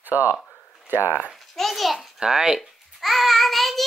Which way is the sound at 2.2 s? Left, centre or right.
Centre.